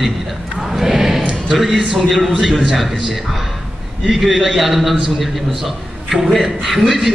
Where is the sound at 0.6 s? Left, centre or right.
Centre.